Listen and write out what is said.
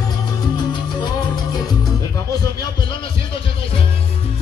El famoso Miau Pelona 186.